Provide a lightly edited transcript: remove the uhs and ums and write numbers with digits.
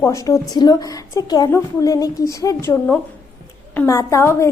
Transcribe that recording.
কষ্ট হচ্ছিল যে কেন ফুলেনি, কিসের জন্য। মা তাও।